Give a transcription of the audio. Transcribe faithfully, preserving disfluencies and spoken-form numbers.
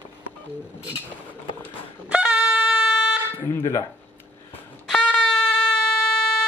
Alhamdulillah.